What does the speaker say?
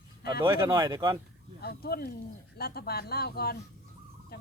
เอาโดยกันหน่อยเดี๋ยวก่อน เอาทุนรัฐบาลลาวก่อน